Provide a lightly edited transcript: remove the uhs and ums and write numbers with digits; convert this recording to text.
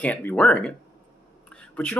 Can't be wearing it, but you